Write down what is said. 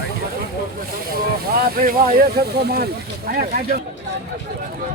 વાહ ભાઈ વાહ, એક સરખો માલ અહીંયા કાઢ્યો.